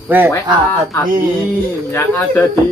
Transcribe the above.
WA admin yang ada di